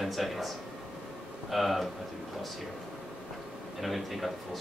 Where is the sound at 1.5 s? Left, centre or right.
Centre.